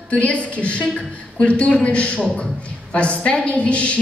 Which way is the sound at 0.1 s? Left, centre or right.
Left.